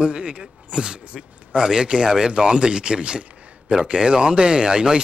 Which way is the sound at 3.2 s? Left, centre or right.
Right.